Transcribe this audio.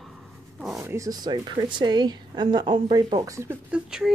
Oh, these are so pretty. And the ombre boxes with the tree.